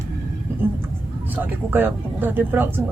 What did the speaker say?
Sabi ko kaya, Daddy Frank,